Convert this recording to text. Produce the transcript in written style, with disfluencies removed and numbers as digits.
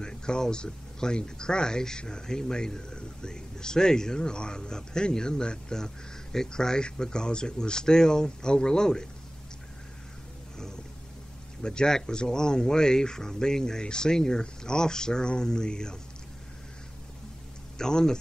That caused the plane to crash. He made the decision or the opinion that it crashed because it was still overloaded. But Jack was a long way from being a senior officer on the